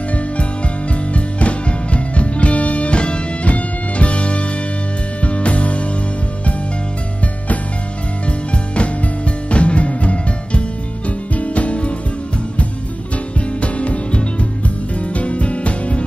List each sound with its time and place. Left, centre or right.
1.1 s music: left
8.3 s music: left
13.6 s music: left